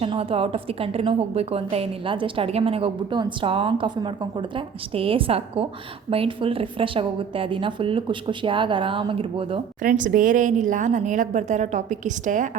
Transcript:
ಅಥವಾ out of the ಕಂಟ್ರಿನೋ ಹೋಗಬೇಕು ಅಂತ ಏನಿಲ್ಲ. ಜಸ್ಟ್ ಅಡುಗೆ ಮನೆಗೆ ಹೋಗ್ಬಿಟ್ಟು ಒಂದು ಸ್ಟ್ರಾಂಗ್ ಕಾಫಿ ಮಾಡ್ಕೊಂಡು ಕುಡಿದ್ರೆ ಅಷ್ಟೇ ಸಾಕು, mind full refresh ಆಗೋಗುತ್ತೆ. ಆ ದಿನ ಫುಲ್ ಖುಷಿ ಖುಷಿಯಾಗಿ ಆರಾಮಾಗಿರ್ಬೋದು. ಫ್ರೆಂಡ್ಸ್, ಬೇರೆ ಏನಿಲ್ಲ, ನಾನು ಹೇಳಕ್ಕೆ ಬರ್ತಾ ಇರೋ ಟಾಪಿಕ್ ಇಷ್ಟೇ.